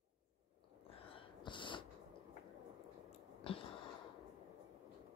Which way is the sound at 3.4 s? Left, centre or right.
Centre.